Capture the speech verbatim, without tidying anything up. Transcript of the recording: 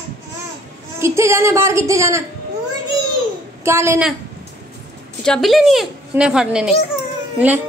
कित्थे जाना बाहर, कित्थे जाना, क्या लेना? चाबी लेनी है? ले फड़ लेने ले।